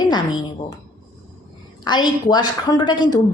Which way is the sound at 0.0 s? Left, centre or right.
Centre.